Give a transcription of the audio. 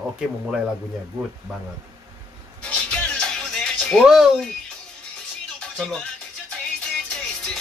Oke, memulai lagunya, good banget. Wow. Chenle.